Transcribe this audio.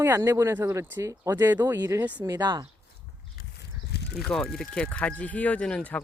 안 내보내서 그렇지 어제도 일을 했습니다. 이거 이렇게 가지 휘어주는 작업.